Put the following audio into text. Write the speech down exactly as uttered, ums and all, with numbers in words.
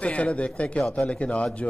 चले देखते हैं क्या होता है, लेकिन आज।